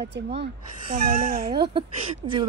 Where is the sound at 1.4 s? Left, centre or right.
Centre.